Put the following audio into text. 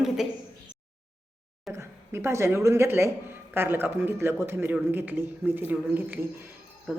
घेते. बघा, मी भाज्या निवडून घेतल्या आहे. कारलं कापून घेतलं, कोथिंबीर निवडून घेतली, मेथी निवडून घेतली. बघा.